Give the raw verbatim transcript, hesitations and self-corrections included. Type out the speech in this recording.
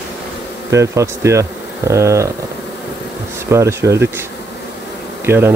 Belfax diye e, sipariş verdik. Gelen.